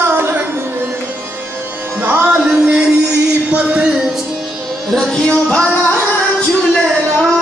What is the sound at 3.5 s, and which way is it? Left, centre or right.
Music, right.